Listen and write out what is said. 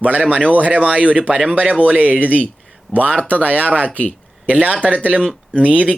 വളരെ മനോഹരമായി ഒരു പരമ്പര പോലെ എഴുതി വാർത്ത തയ്യാറാക്കി എല്ലാ തരത്തിലും നീതി.